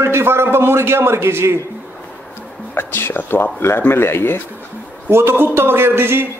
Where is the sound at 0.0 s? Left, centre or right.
Right.